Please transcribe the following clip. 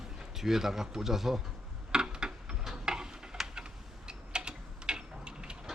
뒤에다가 꽂아서.